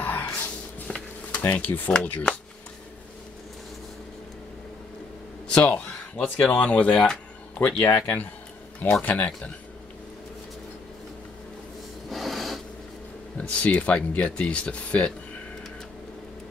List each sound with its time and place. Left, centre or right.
0.0 s music: left
0.8 s a sound: centre
1.4 s speech: left
5.5 s speech: left
12.1 s a sound: centre
13.4 s speech: left